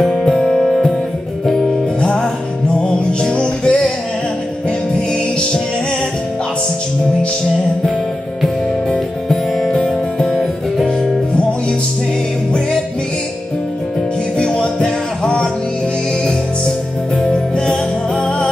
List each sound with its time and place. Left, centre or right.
0.0 s music: centre
0.6 s music: centre
2.7 s music: left
9.3 s music: centre
14.4 s music: left
17.3 s music: left